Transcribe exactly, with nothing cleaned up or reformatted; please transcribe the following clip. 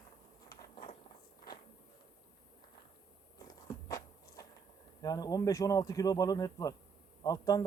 Yani on beş on altı kilo balı net var. Alttan da